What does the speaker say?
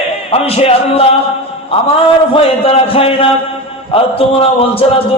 আমি সে আল্লাহ, আমার ভয়ে তারা খায় না। আর তোমরা বলছো না।